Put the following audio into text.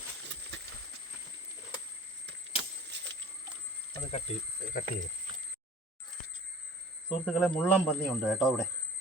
അത് കട്ട് ചെയ്ത്. സുഹൃത്തുക്കളെ, മുള്ളം പന്നിയുണ്ട് കേട്ടോ ഇവിടെ.